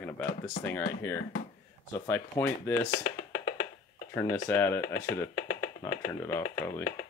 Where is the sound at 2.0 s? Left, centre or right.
Centre.